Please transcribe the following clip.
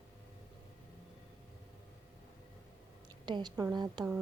Taste ನೋಡತ್ತಾಳ.